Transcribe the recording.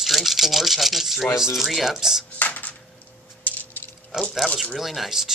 Strength 4, toughness 3 is 3 ups. Oh, that was really nice.